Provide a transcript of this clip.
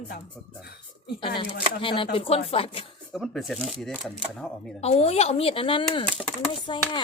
คนตำ อันนั้นให้นั่นเป็นคนฝัด เออมันเป็นเศษหนังสีได้กันคันเฮาเอามีด เอาอย่าเอามีดอันนั้น มันไม่แซ่บ